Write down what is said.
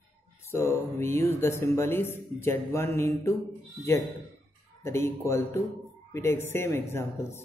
So we use the symbol is Z1 into Z, that equal to, we take same examples.